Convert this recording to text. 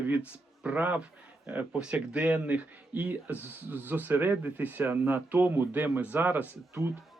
Від справ повсякденних і зосередитися на тому, де ми зараз, тут.